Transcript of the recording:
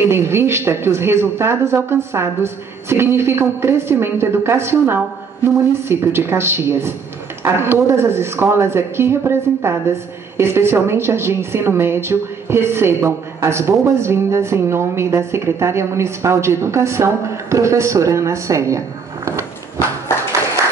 Tendo em vista que os resultados alcançados significam crescimento educacional no município de Caxias. A todas as escolas aqui representadas, especialmente as de ensino médio, recebam as boas-vindas em nome da Secretária Municipal de Educação, professora Ana Célia.